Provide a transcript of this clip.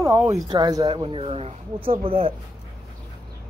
Always tries that when you're around. What's up with that?